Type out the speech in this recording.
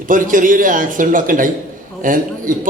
ഇപ്പോൾ ഒരു ചെറിയൊരു ആക്സിഡന്റൊക്കെ ഉണ്ടായി. ഇപ്പോൾ.